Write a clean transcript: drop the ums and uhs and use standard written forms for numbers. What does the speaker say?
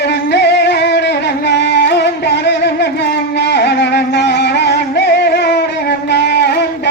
நன்னே நானே நன்னாம் தானே நன்னாம்.